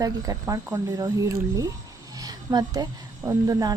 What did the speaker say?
Cut ಮಾಡ್ಕೊಂಡಿರೋ ಈರುಳ್ಳಿ ಮತ್ತು ಒಂದು 4.